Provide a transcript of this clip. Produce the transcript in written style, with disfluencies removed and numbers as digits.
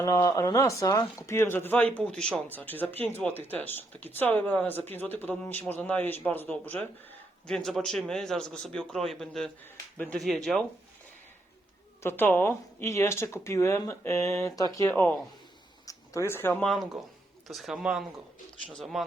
Ananasa kupiłem za 2,5 tysiąca, czyli za 5 zł też. Taki cały ananas za 5 zł, podobno mi się można najeść bardzo dobrze. Więc zobaczymy, zaraz go sobie okroję, będę wiedział. To to i jeszcze kupiłem takie o. To jest chyba mango. To jest chyba mango. To się nazywa mango.